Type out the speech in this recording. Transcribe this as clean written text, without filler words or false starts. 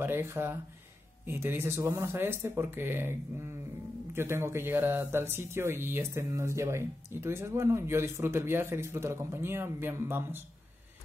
Pareja y te dice: subámonos a este porque yo tengo que llegar a tal sitio y este nos lleva ahí. Y tú dices: bueno, yo disfruto el viaje, disfruto la compañía, bien, vamos.